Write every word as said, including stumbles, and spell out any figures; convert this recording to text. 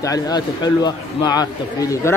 التعليقات الحلوة مع تفعيل الجرس.